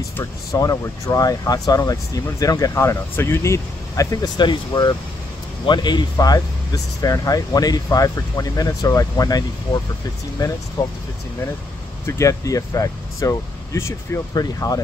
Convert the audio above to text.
For sauna were dry, hot, so I don't like steam rooms. They don't get hot enough. So you need, I think the studies were 185, this is Fahrenheit, 185 for 20 minutes, or like 194 for 15 minutes, 12 to 15 minutes to get the effect. So you should feel pretty hot.